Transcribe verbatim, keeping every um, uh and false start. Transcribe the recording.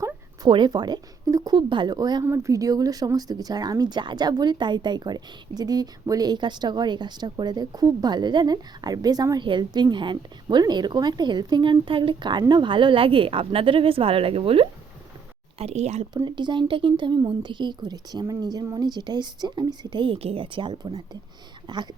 ফোরে পড়ে, কিন্তু খুব ভালো। ও আমার ভিডিওগুলো সমস্ত কিছু, আর আমি যা যা বলি তাই তাই করে। যদি বলি এই কাজটা কর, এই কাজটা করে দেয়, খুব ভালো জানেন। আর বেশ আমার হেল্পিং হ্যান্ড। বলুন, এরকম একটা হেল্পিং হ্যান্ড থাকলে কার না ভালো লাগে? আপনাদেরও বেশ ভালো লাগে, বলুন। আর এই আলপনার ডিজাইনটা কিন্তু আমি মন থেকেই করেছি, আমার নিজের মনে যেটা এসছে আমি সেটাই এঁকে গেছি আলপনাতে।